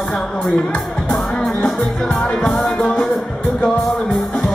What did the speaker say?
You calling me.